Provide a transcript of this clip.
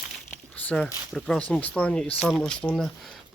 Все в прекрасному стані і саме основне.